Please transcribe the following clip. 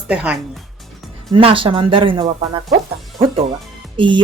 Достигання. Наша мандаринова панакота готова. Її